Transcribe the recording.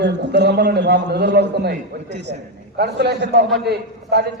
రమ్మనండి బాబు, నిద్రలు వస్తున్నాయి. వచ్చేసారండి. కన్సలేషన్ బహుమతి సాధించిన.